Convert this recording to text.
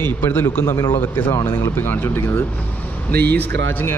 ഇപ്പോഴത്തെ ലുക്കും തമ്മിലുള്ള വ്യത്യാസമാണ് നിങ്ങളിപ്പോൾ കാണിച്ചുകൊണ്ടിരിക്കുന്നത്. ഈ സ്ക്രാച്ചിങ്.